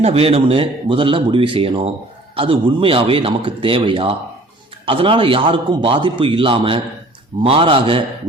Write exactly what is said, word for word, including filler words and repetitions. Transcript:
வேணும்னு முதல்ல முடிவு செய்யணும். அது உண்மையாகவே நமக்கு தேவையா? அதனால் யாருக்கும் பாதிப்பு இல்லாமல், மாறாக.